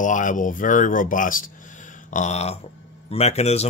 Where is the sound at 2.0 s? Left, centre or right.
Left.